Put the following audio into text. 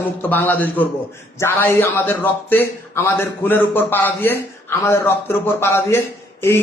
মুক্ত বাংলাদেশ গড়ব। যারাই আমাদের রক্তে, আমাদের খুনের উপর পাড়া দিয়ে, আমাদের রক্তের উপর পাড়া দিয়ে এই।